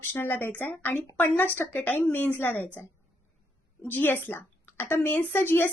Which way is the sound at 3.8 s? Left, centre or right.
Left.